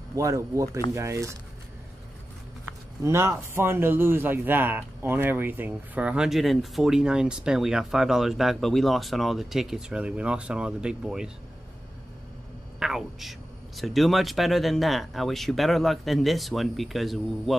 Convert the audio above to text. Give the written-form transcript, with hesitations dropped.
What a whooping, guys. Not fun to lose like that on everything. For 149 spent, we got $5 back, but we lost on all the tickets, really. We lost on all the big boys. Ouch. So do much better than that. I wish you better luck than this one because, whoa.